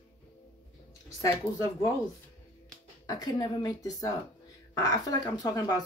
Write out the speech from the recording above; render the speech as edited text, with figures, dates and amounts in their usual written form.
Cycles of growth. I could never make this up. I feel like I'm talking about